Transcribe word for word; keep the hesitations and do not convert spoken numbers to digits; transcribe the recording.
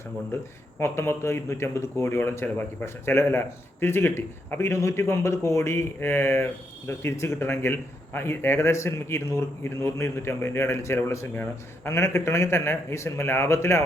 കൊണ്ട് മൊത്തം മൊത്തം ഇരുന്നൂറ്റി അമ്പത് കോടിയോളം ചിലവാക്കി. പക്ഷേ ചില അല്ല തിരിച്ച് കിട്ടി. അപ്പോൾ ഇരുന്നൂറ്റി അമ്പത് കോടി തിരിച്ച് കിട്ടണമെങ്കിൽ ഏകദേശം സിനിമയ്ക്ക് ഇരുന്നൂറ് ഇരുന്നൂറിന് ഇരുന്നൂറ്റി അമ്പതിന്റെ ഇടയിൽ ചിലവുള്ള സിനിമയാണ്. അങ്ങനെ കിട്ടണമെങ്കിൽ തന്നെ ഈ സിനിമ ലാഭത്തിലാവണം.